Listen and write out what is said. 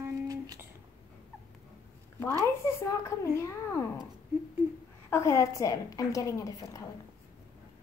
Why is this not coming out? Okay, that's it. I'm getting a different color.